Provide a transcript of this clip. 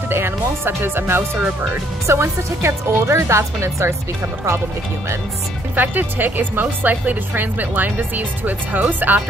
Animal such as a mouse or a bird. So once the tick gets older, that's when it starts to become a problem to humans. Infected tick is most likely to transmit Lyme disease to its host after